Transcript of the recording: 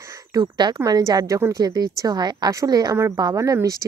টুকটাক, মানে যার যখন খেতে ইচ্ছে হয়। আসলে আমার বাবা না মিষ্টি।